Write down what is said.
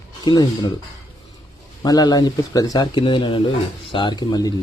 కింద తింటున్నాడు. మళ్ళీ అలా అని చెప్పేసి ప్రతిసారి కింద తిన్నాడు. సార్కి మళ్ళీ.